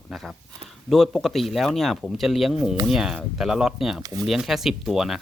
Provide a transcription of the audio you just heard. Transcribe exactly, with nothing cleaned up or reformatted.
นะครับ โดยปกติแล้วเนี่ยผมจะเลี้ยงหมูเนี่ยแต่ละล็อตเนี่ยผมเลี้ยงแค่ สิบ ตัวนะ